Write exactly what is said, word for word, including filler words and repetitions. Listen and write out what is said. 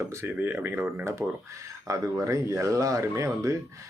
தப்பு செய்யுது அப்படிங்கிற ஒரு நினப்பு வரும். அதுவரை எல்லாருமே வந்து.